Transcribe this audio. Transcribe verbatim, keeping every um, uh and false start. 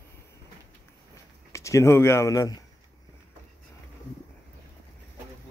Kichkina bo'lgani bilan.